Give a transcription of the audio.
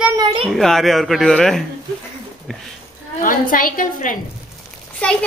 ನೋಡಿ. ಆರ್ಯ ಅವ್ರು ಕೊಟ್ಟಿದ್ದಾರೆ. ಒಂದು cycle friend.